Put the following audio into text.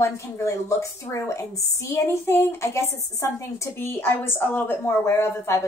One can really look through and see anything. I guess it's something to be, I was a little bit more aware of if I